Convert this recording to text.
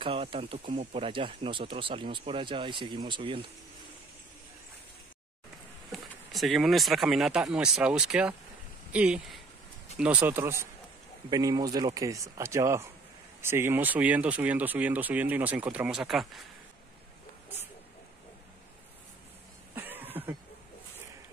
Acaba tanto como por allá. Nosotros salimos por allá y seguimos subiendo. Seguimos nuestra caminata, nuestra búsqueda, y nosotros venimos de lo que es allá abajo. Seguimos subiendo, subiendo, subiendo, subiendo y nos encontramos acá.